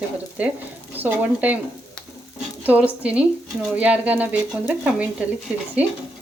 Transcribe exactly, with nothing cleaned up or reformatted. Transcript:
ಬರುತ್ತೆ. So one time ತೋರಿಸ್ತೀನಿ, ಯಾರಿಗಾನ ಬೇಕು ಅಂದರೆ ಕಮೆಂಟಲ್ಲಿ ತಿಳಿಸಿ.